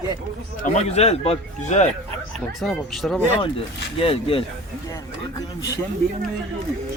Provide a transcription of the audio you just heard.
Ama güzel bak güzel. Baksana bakışlara bak. Ne oldu? Gel gel. Gel bakalım sen benim özledim.